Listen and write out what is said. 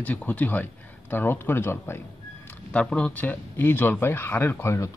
যে ক্ষতি হয় তা রোধ করে জলপাই। তারপরে হচ্ছে এই জলপাই হাড়ের ক্ষয় রোধ।